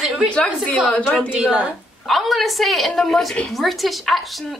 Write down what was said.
Drug dealer, drug dealer. I'm gonna say it in the most British accent.